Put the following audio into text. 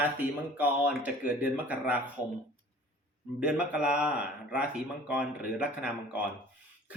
ราศีมังกรจะเกิดเดือนมกราคม เดือนมกราราศีมังกรหรือลัคนามังกร